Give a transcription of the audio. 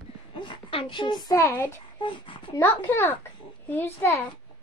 And she said, "Knock, knock, who's there?"